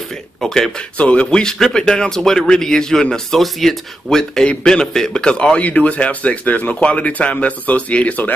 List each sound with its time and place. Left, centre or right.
0.4 s speech: centre
0.9 s a man's voice: left